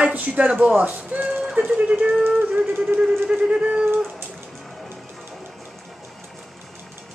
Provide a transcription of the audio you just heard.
I can shoot down a boss.